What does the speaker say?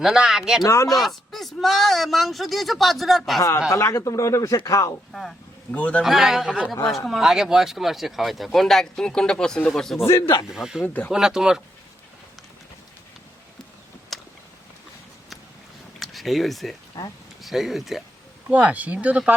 না না, আগে না না, 5 পিস মাংস দিয়েছো, 5 জনের 5। হ্যাঁ, তাহলে আগে তোমরা ওখানে বসে খাও। হ্যাঁ। আমরা আগে খাবো। আগে বয়স্ক মানুষের খাওয়াইতে হয়। কোনটা আগে, তুমি কোনটা পছন্দ করছো বলো? যেটা দেবা তুমি দাও। কোনটা তোমার? সেই হয়েছে, সেই হয়েছে। বাহ, সিদ্ধ তো।